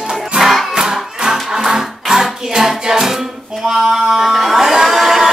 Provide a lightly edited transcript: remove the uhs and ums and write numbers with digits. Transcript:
あきらちゃん。ほわー。